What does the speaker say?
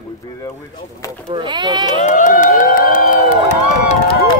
We be there with you. My first cousin.